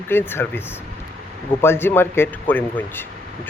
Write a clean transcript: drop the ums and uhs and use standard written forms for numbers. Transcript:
Clean service, Gopalji market, Karimganj.